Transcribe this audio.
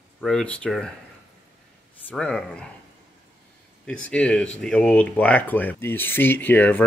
Roadster throne. This is the old Blacklabel. These feet here are